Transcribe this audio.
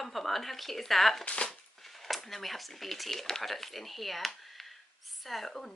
Pom-pom on. How cute is that? And then we have some beauty products in here. So, oh